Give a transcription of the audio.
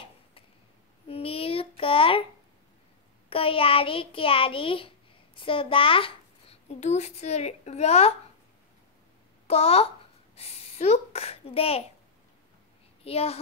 मिलकर क्यारी क्यारी सदा दूसरों को सुख दे। यह।